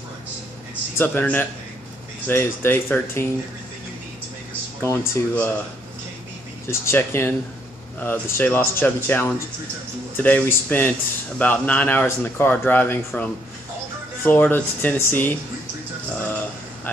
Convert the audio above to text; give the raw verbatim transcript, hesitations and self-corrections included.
What's up, Internet? Today is day thirteen. Going to uh, just check in uh, the Chalost Chubby Challenge. Today we spent about nine hours in the car driving from Florida to Tennessee. Uh, I